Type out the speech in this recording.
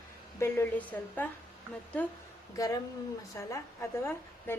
ಬೆಳ್ಳುಳ್ಳಿ ಸ್ವಲ್ಪ ಮತ್ತು ಗರಂ ಮಸಾಲ ಅಥವಾ.